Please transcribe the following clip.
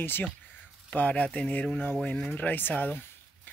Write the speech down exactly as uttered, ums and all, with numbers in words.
Inicio para tener un buen enraizado.